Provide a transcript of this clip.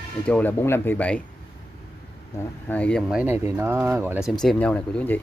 Echo là 45,7. Đó, hai cái dòng máy này thì nó gọi là xem nhau này cô chú anh chị.